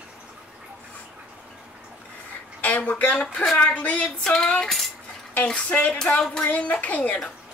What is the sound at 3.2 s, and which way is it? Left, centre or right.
Speech, centre.